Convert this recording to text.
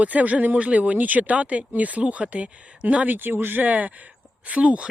Це вже неможливо ні читати, ні слухати, навіть вже слух.